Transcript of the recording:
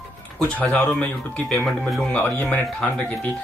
कुछ हज़ारों में यूट्यूब की पेमेंट में लूँगा, और ये मैंने ठान रखी थी।